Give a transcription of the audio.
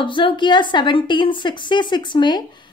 Observe किया 1766 में।